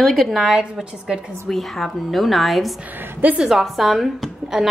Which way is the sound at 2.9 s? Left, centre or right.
Right.